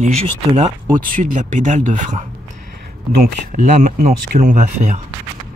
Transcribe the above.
Il est juste là, au-dessus de la pédale de frein. Donc là maintenant, ce que l'on va faire,